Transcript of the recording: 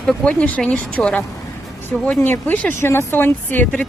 Спекотніше, ніж вчора. Сьогодні пише, що на сонці.